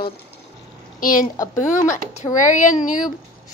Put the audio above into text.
And a boom, Terraria noob.